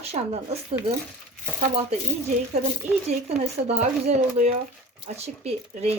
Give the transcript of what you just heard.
Akşamdan ısladım. Sabah da iyice yıkadım. İyice yıkanırsa daha güzel oluyor. Açık bir renk.